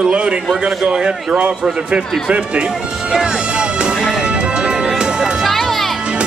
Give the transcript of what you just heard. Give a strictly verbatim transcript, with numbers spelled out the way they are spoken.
Loading, we're going to go ahead and draw for the fifty fifty. Charlotte!